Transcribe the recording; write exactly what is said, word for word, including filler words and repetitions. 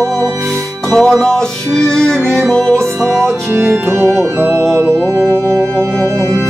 悲しみも幸となろう。